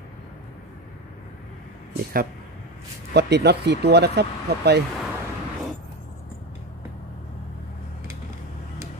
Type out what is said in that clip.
นี่ครับ ก็ติดน็อต4ตัวนะครับเข้าไป